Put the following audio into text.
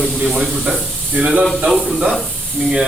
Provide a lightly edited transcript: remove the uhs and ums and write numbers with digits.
கூடிய மணி ஃபில்டர். இதில் ஏதாவது டவுட் இருந்தால் நீங்கள்.